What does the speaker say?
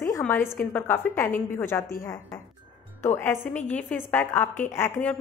हमारी स्किन पर काफ़ी टैनिंग भी हो जाती है। तो ऐसे में ये फेस पैक आपके एक्ने और